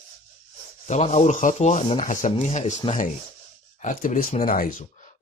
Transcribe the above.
طبعا أول خطوة ان أنا هسميها اسمها إيه، هكتب الاسم اللي أنا عايزه.